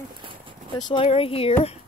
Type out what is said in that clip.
This light right here.